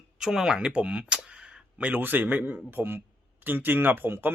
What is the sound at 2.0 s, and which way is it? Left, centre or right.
Speech, right.